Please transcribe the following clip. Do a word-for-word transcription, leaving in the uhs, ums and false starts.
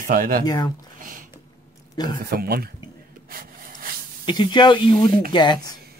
Cider. Yeah. For someone. It's a joke you wouldn't get.